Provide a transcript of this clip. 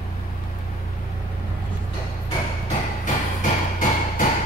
(no speech)